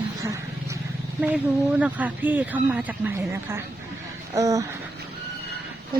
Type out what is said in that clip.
นะคะ ไม่รู้นะคะ พี่เขามาจากไหนนะคะ เออ